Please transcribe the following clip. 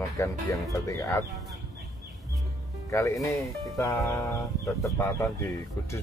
Makan yang Vertikal. Kali ini kita bertepatan di Kudus.